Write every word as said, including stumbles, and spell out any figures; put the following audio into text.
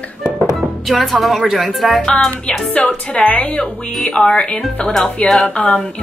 Do you want to tell them what we're doing today? Um, yeah, so today we are in Philadelphia, um,